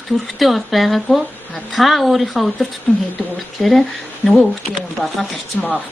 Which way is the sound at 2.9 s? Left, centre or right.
Centre.